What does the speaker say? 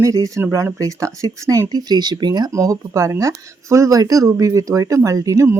ரீசனபிளான price தான். 690 free ஷிப்பிங்க. முகப்பு பாருங்கள், full white, Ruby with white, மல்டின்னு.